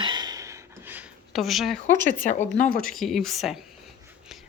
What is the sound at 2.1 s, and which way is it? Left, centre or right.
Speech, left.